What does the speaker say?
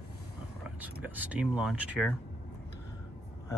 All right, so we've got Steam launched here. I